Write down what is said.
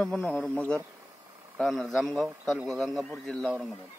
मनोहर मगर, राहणार जामगाव, तालुका गंगापूर, जिल्हा औरंगाबाद.